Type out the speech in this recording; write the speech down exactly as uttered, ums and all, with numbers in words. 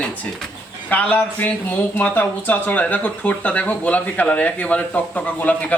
দিচ্ছে। Colour print, মুখ মাথা উঁচা চড়া, দেখো ঠোঁটটা দেখো গোলাপি কালার, একেবারে টকটকা গোলাপি কালার।